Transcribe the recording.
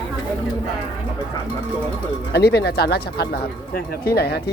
อันนี้เป็นอาจารย์ราชภัฏเหรอครับ ใช่ครับ ที่ไหนฮะที่